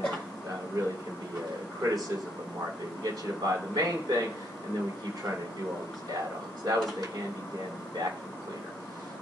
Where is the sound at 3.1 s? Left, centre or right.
Right.